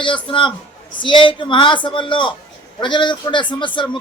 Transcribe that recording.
చేస్తున్నాం. సిఐటి మహాసభల్లో ప్రజలు ఎదుర్కొనే సమస్యలు.